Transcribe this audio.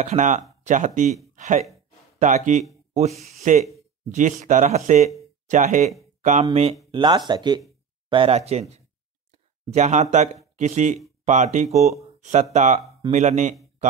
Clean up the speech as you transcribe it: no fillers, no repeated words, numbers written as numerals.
रखना चाहती है ताकि उससे जिस तरह से चाहे काम में ला सके। Para change. जहां तक किसी पार्टी को सत्ता मिलने का।